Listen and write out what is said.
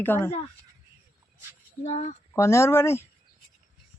কনে? কনে ওর বাড়ি?